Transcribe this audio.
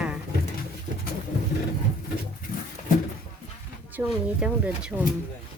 ช่วงนี้ต้องเดินชม